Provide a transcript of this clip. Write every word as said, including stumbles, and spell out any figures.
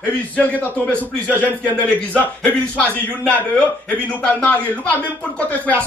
Epi zye l gentan tonbe sou plizyè jèn fi anndan legliz la, epi li chwazi youn ladan yo, epi nou pral marye l. Nou pa menm konn kote frè a.